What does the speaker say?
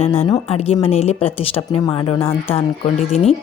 ನಾನು ಅಡುಗೆ ಮನೆಯಲ್ಲಿ ಪ್ರತಿಷ್ಠಾಪನೆ ಮಾಡೋಣ ಅಂತ ಅಂದ್ಕೊಂಡಿದ್ದೀನಿ.